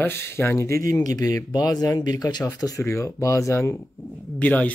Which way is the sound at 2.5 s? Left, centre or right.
Left.